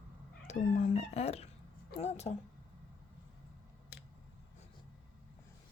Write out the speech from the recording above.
Tu mamy R. No co?